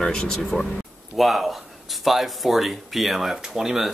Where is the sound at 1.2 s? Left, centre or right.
Centre.